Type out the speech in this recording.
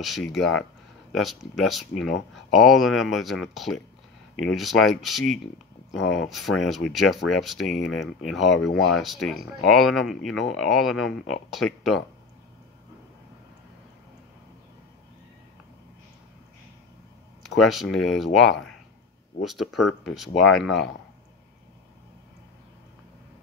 She got. That's you know, all of them is in a clique. You know, just like she friends with Jeffrey Epstein and Harvey Weinstein. All of them, you know, all of them clicked up. Question is, why? What's the purpose? Why now?